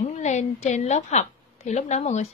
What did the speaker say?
Lên trên lớp học thì lúc đó mọi người.